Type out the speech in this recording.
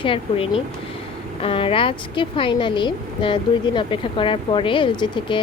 Share করিনি। আর আজকে finally 2 দিন অপেক্ষা করার পরে এলজি থেকে।